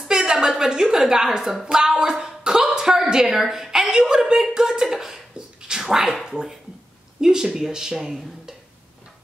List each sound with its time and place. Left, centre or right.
0.1 s a woman's voice: centre
1.7 s a sound: centre
3.3 s a woman's voice: centre
5.7 s dog: centre
6.2 s speech: centre